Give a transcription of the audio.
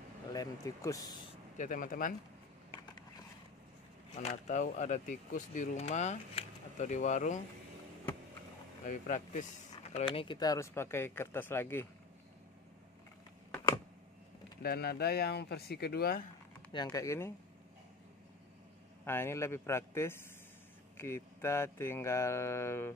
Lem tikus ya teman-teman. Mana tahu ada tikus di rumah atau di warung, lebih praktis. Kalau ini kita harus pakai kertas lagi. Dan ada yang versi kedua yang kayak gini. Nah, ini lebih praktis, kita tinggal